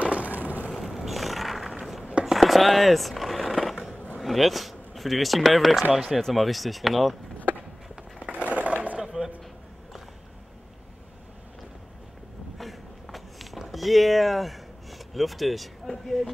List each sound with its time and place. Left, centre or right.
0.0 s vehicle: right
0.7 s skateboard: centre
4.2 s speech: centre
8.3 s a sound: right
9.0 s a sound: centre
12.5 s walk: centre